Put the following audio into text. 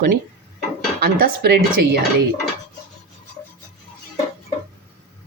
కొని అంతా స్ప్రెడ్ చెయ్యాలి.